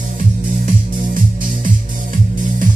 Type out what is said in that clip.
(no speech)